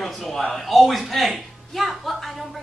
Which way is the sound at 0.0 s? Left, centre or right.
Centre.